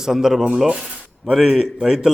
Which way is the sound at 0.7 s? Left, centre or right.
Right.